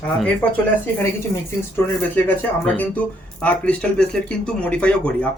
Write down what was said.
এরপর চলে আসছি, এখানে কিছু মিক্সিং স্টোনের ব্রেসলেট আছে। আমরা কিন্তু ক্রিস্টাল ব্রেসলেট কিন্তু মডিফাইও করি।